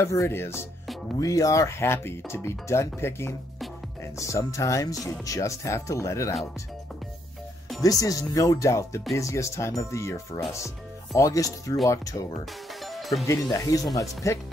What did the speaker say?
Whatever it is, we are happy to be done picking, and sometimes you just have to let it out. This is no doubt the busiest time of the year for us, August through October. From getting the hazelnuts picked.